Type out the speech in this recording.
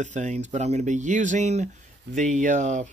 Things, but I'm going to be using the